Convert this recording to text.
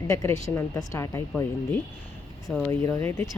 Decoration అంతా start అయిపోయింది. So ఈరోజైతే.